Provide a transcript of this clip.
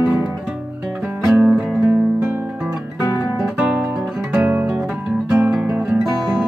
(no speech)